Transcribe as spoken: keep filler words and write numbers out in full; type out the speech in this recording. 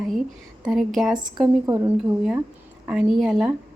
आहे. तर गॅस कमी करून घेऊया आणि याला.